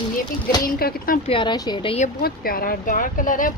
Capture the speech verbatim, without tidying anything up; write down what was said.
ये भी ग्रीन का कितना प्यारा शेड है, ये बहुत प्यारा डार्क कलर है।